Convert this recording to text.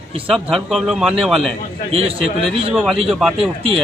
कि सब धर्म को हम लोग मानने वाले हैं। ये जो सेकुलरिज्म वाली जो बातें उठती है।